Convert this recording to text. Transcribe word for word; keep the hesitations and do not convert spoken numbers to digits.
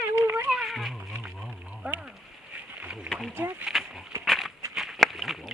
Wow.